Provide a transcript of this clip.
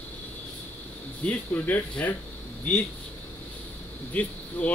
These products have this.